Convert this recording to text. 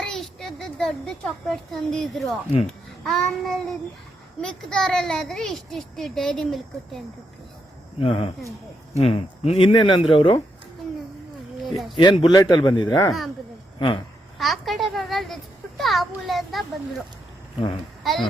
ಇಷ್ಟದ್ದು ದೊಡ್ಡ ಚಾಕ್ಲೇಟ್ ತಂದಿದ್ರು. ಆಮೇಲೆ ಮಿಕ್ಕದವರೆಲ್ಲ ಆದ್ರೆ ಇಷ್ಟಿಷ್ಟು dairy milk 10 rupees. ಹಾಂ ಹಾಂ ಹ್ಞೂ ಇನ್ನೇನಂದ್ರೆ ಅವರು? ಏನು ಬುಲೆಟಲ್ಲಿ ಬಂದಿದ್ರಾ? ಹಾಂ. ಆ ಕಡೆ ರೋಡಲ್ಲಿ ನಿಲ್ಸ್ಬಿಟ್ಟು ಆ ಮೂಲೆಯಿಂದ ಬಂದ್ರು. ಹಾಂ. ಅಲ್ಲಿ.